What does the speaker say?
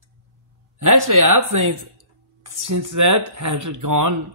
Actually, I think since that has gone